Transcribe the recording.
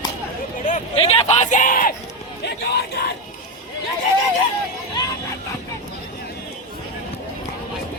एक.